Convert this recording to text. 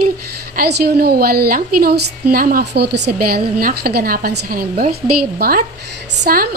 As you know, walang pinost na mga photo si Belle na kaganapan sa kanyang birthday, but some